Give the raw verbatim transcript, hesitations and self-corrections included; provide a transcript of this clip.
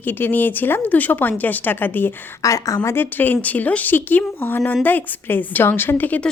কেটে নিয়েছিলাম দুশো পঞ্চাশ টাকা দিয়ে। আর আমাদের ট্রেন ছিল সিকিম মহানন্দা এক্সপ্রেস। জংশন থেকে তো।